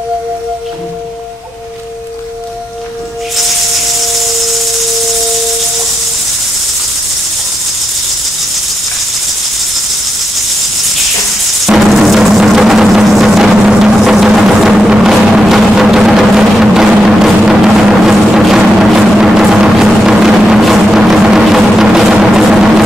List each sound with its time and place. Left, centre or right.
11.6 s music: centre